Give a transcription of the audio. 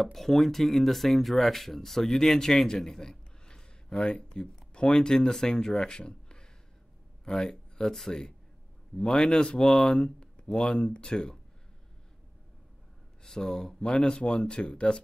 Pointing in the same direction. So you didn't change anything, right? You point in the same direction, right? Let's see. -1, 1, 2. So -1, 2. That's